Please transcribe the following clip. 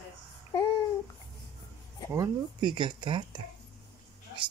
Hola, pigatata.